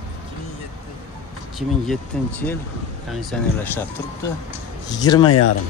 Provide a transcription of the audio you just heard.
2007-yil, konditsionerlar ishlab turibdi. 20,5.